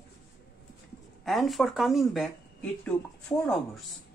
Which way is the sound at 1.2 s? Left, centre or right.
Centre.